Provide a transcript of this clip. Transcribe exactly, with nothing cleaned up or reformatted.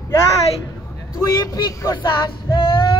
এই তুই পিক করছাস?